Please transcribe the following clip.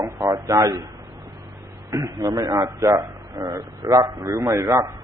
พอใจ เราไม่อาจจะ รักหรือไม่รัก